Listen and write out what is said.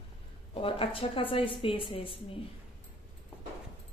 और अच्छा खासा स्पेस है इसमें।